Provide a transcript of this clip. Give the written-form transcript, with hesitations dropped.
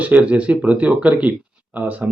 Share చేసి ప్రతి ఒక్కరికి.